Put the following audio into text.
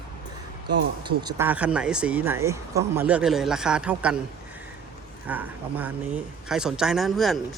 ก็ถูกชะตาคันไหนสีไหนก็มาเลือกได้เลยราคาเท่ากัน ประมาณนี้ใครสนใจนะเพื่อน